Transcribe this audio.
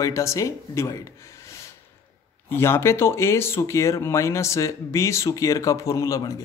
Iota से divide. यहाँ पे तो a square minus b square का फॉर्मूला बन गया।